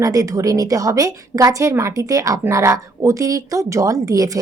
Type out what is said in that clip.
আপনাদের ধরে নিতে হবে গাছের মাটিতে আপনারা অতিরিক্ত জল দিয়ে ফেলেছেন।